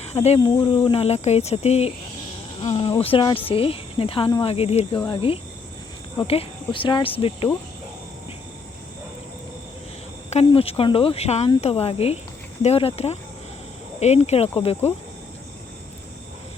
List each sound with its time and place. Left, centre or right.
0.0 s speech: left
10.2 s speech: left